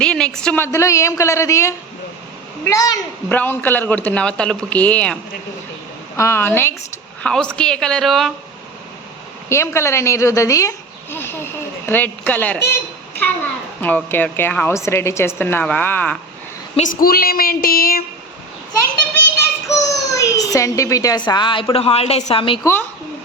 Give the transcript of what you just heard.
Next మధ్యలో ఏం colour అది? Brown colour కొడుతున్నావా తలుపుకి? నెక్స్ట్ హౌస్కి ఏ కలరు? ఏం కలర్ అనేది అది? Red colour. Okay, house ready చేస్తున్నావా? మీ స్కూల్ నేమ్ ఏంటి? సెంట్ పీటర్సా? ఇప్పుడు హాలిడేసా మీకు?